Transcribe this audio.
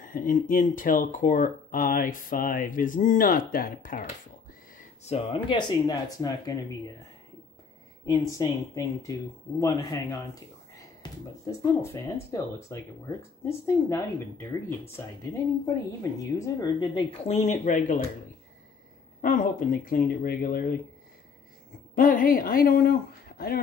An Intel Core i5 is not that powerful. So I'm guessing that's not going to be an insane thing to want to hang on to. But this little fan still looks like it works. This thing's not even dirty inside. Did anybody even use it, or did they clean it regularly? I'm hoping they cleaned it regularly. But hey, I don't know.